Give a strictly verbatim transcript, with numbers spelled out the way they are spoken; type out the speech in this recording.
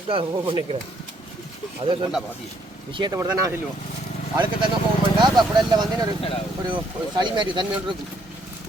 போக நினைக்கிறேன். அதே சொல்ல விஷயத்தை மட்டும் தான் நான் சொல்லுவோம். அழுக்கு தன்மை போக மாட்டா. இப்போ குடலில் வந்து ஒரு ஒரு ஒரு சளி மாதிரி தன்மை ஒன்று இருக்கும்.